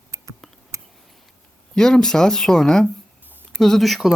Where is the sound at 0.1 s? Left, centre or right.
Right.